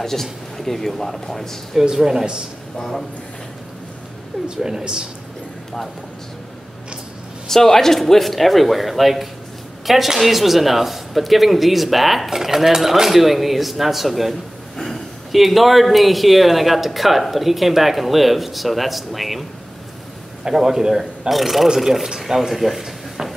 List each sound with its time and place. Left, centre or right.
0.0 s speech: centre
2.0 s a man's voice: centre
4.6 s a woman's voice: right
7.4 s speech: centre
12.3 s a man's voice: centre
15.3 s speech: centre
20.4 s a man's voice: centre
21.3 s a man's voice: centre